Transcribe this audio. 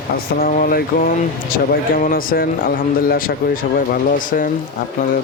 আসসালামু আলাইকুম, সবাই কেমন আছেন? আলহামদুলিল্লাহ, আশা করি সবাই ভালো আছেন। আপনাদের।